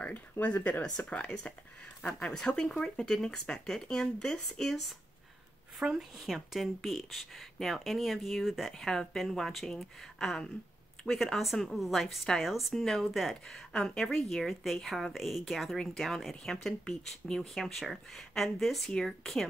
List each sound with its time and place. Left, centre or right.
0.0 s speech: left
0.8 s speech: left; by 4.9 s centre
5.8 s a woman's voice: centre
11.3 s a woman's voice: centre
12.7 s speech: centre
13.0 s a woman's voice: centre
16.8 s speech: centre
17.6 s a woman's voice: centre